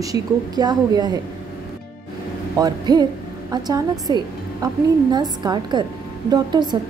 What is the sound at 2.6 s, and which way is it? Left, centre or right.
A woman's voice, centre.